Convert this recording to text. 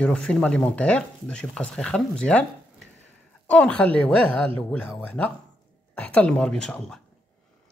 نديرو film alimentaire باش يبقى سخيخن مزيان، ونخليوه ها الأول ها هو هنا حتى المغرب ان شاء الله.